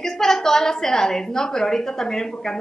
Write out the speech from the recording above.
Que es para todas las edades, ¿no? Pero ahorita también enfocando.